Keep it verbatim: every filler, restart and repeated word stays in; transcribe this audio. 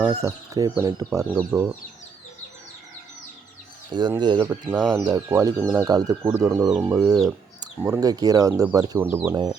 Subscribe பண்ணிவிட்டு பாருங்கள் bro. இது வந்து எதை பற்றினா, அந்த கோழிக்கு வந்து நான் காலத்துக்கு கூடு திறந்து விடும்போது முருங்கைக்கீரை வந்து பறித்து கொண்டு போனேன்.